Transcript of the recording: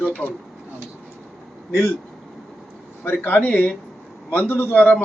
Count నిల్. మరి కానీ మందుల ద్వారా.